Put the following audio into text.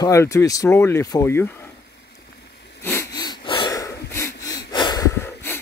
I'll do it slowly for you.